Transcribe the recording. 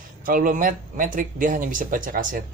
Kalau belum metrik dia hanya bisa baca kaset.